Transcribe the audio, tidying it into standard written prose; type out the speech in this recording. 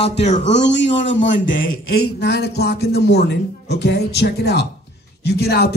Out there early on a Monday, 8, 9 o'clock in the morning, okay? Check it out. You get out